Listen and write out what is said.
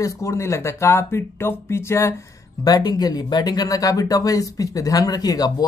Score नहीं लगता, काफी टफ पिच है बैटिंग के लिए, बैटिंग करना काफी टफ है इस पिच पे, ध्यान में रखिएगा।